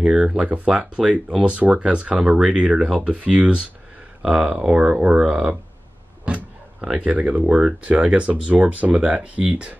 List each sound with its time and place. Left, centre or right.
0.0 s speech: centre
0.4 s speech: right
4.2 s speech: centre
7.1 s speech: right